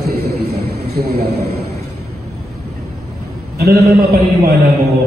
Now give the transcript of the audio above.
Sa isa't isa, simula pa lang. Ano naman mga paniniwala mo?